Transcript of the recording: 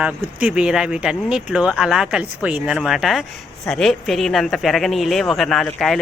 గుత్తి బీర వీటన్నిటిలో అలా కలిసిపోయిందనమాట. సరే, పెరిగినంత పెరగనీలే, ఒక 4 కాయలు.